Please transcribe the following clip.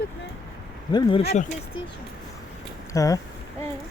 Ne bileyim, öyle bir şey. PlayStation. He. Ee?